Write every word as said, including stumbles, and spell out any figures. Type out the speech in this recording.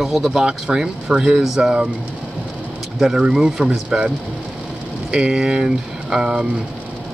Hold the box frame for his, um, that I removed from his bed, and um,